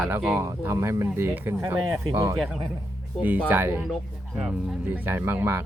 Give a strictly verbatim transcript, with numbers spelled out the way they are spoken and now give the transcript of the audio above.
แล้วก็ทำให้มันดีขึ้นครับก็ ดีใจ ดีใจมากๆ。